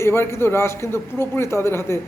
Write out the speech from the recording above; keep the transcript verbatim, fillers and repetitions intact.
এবার কিন্তু রাশ কিন্তু পুরোপুরি তাদের হাতে।